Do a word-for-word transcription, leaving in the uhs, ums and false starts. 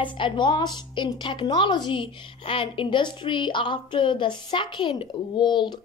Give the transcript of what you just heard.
Advanced in technology and industry after the Second World.